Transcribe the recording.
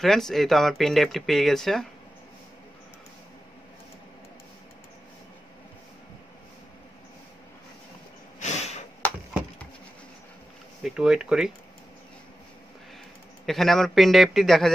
Friends, এই তো আমার পেন ড্রাইভটি পেয়ে গেছে। একটু ওয়েট করি। এখানে আমার পেন ড্রাইভটি দেখা।